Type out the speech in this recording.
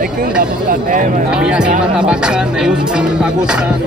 É que não dá pra ficar até, mano. A minha rima tá bacana e os mano tá gostando.